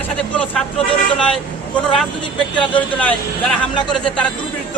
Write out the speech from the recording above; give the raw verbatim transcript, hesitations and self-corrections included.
সাথে কোনো ছাত্র জড়িত নয়, কোনো রাজনৈতিক ব্যক্তিরা জড়িত নয়। যারা হামলা করেছে তারা দুর্বৃত্ত।